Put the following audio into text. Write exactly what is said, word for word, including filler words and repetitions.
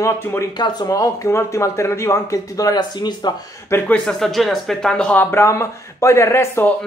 Un ottimo rincalzo, ma anche un'ottima alternativa, anche il titolare a sinistra per questa stagione, aspettando Abraham. Poi del resto.